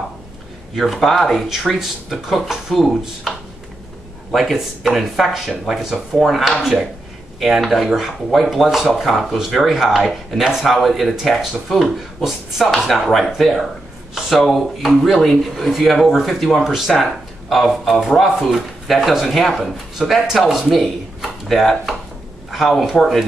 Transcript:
Your body treats the cooked foods like it's an infection, like it's a foreign object, and your white blood cell count goes very high, and that's how it attacks the food. Well, something's not right there. So you really, if you have over 51% of raw food, that doesn't happen. So that tells me that how important it